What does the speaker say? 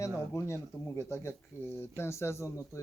Nie no, ogólnie no to mówię, tak jak ten sezon, no to